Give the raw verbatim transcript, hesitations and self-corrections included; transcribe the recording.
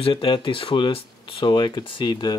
Use it at its fullest so I could see the